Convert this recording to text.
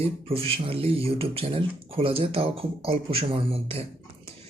Professionally YouTube channel খোলা যায়, তাও খুব অল্প সময়ের মধ্যে।